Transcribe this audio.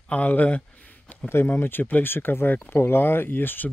Ale tutaj mamy cieplejszy kawałek pola i jeszcze